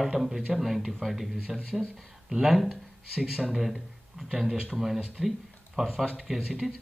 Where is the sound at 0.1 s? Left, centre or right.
Centre.